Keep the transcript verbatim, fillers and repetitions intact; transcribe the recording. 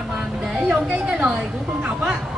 Mà để vô cái cái lời của Phương Ngọc á.